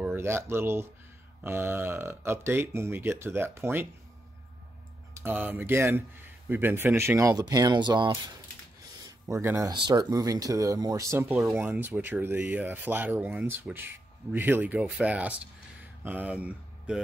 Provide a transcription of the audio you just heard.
For that little update when we get to that point. Again, we've been finishing all the panels off. We're going to start moving to the more simpler ones, which are the flatter ones, which really go fast. The